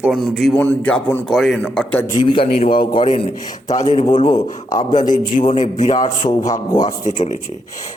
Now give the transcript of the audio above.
জীবন যাপন করেন, অর্থাৎ জীবিকা নির্বাহ করেন, তাদের বলবো আপনাদের জীবনে বিরাট সৌভাগ্য আসতে চলেছে।